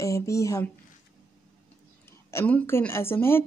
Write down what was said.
بيها. ممكن أزمات.